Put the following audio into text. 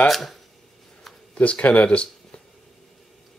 This kind of just